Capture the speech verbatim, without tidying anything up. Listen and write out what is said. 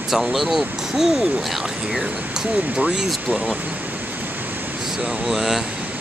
It's a little cool out here, a cool breeze blowing. So, uh,